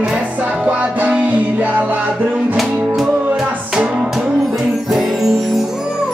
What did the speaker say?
Nessa quadrilha, ladrão de coração também tem.